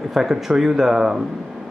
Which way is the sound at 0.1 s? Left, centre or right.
Centre.